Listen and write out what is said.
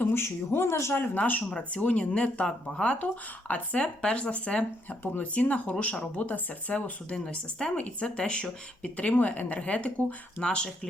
Тому що його, на жаль, в нашому раціоні не так багато, а це, перш за все, повноцінна хороша робота серцево-судинної системи, і це те, що підтримує енергетику наших клітин.